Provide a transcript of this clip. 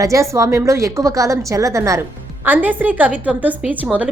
ప్రజాస్వామ్యంలో ఎక్కువ కాలం చెల్లదన్నారు. అందెశ్రీ కవిత్వంతో స్పీచ్ మొదలు.